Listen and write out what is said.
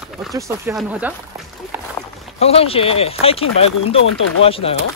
어쩔 수 없이 하는 화장? 평상시에 하이킹 말고 운동은 또 뭐 하시나요?